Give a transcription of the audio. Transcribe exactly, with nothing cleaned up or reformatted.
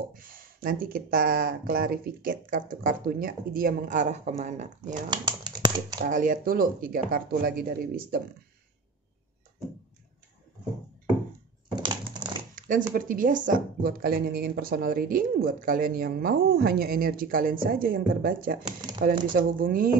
Nanti kita klarifikasi kartu-kartunya, dia mengarah kemana ya. Kita lihat dulu tiga kartu lagi dari Wisdom. Dan seperti biasa, buat kalian yang ingin personal reading, buat kalian yang mau hanya energi kalian saja yang terbaca, kalian bisa hubungi.